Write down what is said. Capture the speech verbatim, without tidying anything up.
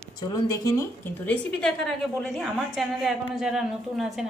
চলুন দেখে নিই। কিন্তু রেসিপি দেখার আগে বলে দিই, আমার চ্যানেলে এখনও যারা নতুন আছেন